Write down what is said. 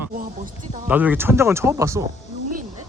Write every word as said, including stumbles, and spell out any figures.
와, 멋지다. 나도 여기 천장은 처음 봤어. 용이 있네.